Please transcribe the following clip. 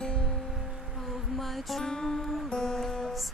Of my true love's.